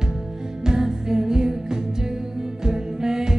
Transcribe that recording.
Nothing you could do could make.